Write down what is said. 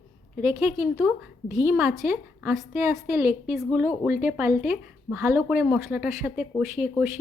রেখে কিন্তু ধিম আছে আস্তে আস্তে লেগ পিসগুলো উল্টে পাল্টে ভালো করে মশলাটার সাথে কষিয়ে কষিয়ে।